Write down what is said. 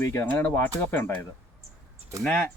ഉപയോഗിക്കുക. അങ്ങനെയാണ് വാട്ടുകപ്പ ഉണ്ടായത്. പിന്നെ.